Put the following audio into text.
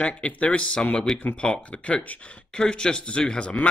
Check if there is somewhere we can park the coach. Colchester Zoo has a